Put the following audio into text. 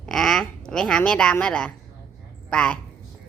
อ่ะไปหาแม่ดำแล้วเหรอ ไป